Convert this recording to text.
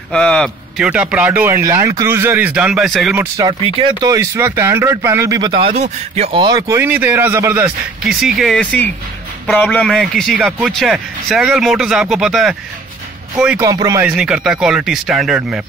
Toyota Prado and Land Cruiser is done by Sehgal Motors .pk। तो इस वक्त Android panel भी बता दूं कि और कोई नहीं दे रहा जबरदस्त। किसी के एसी प्रॉब्लम है, किसी का कुछ है, सहगल मोटर्स आपको पता है कोई कॉम्प्रोमाइज नहीं करता क्वालिटी स्टैंडर्ड में।